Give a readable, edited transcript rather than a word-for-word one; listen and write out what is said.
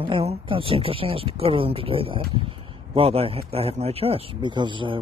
Well, that's interesting. It's good of them to do that. Well, they have no choice because